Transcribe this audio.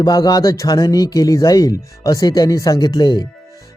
विभागात छाननी केली जाईल, असे त्यांनी सांगितले.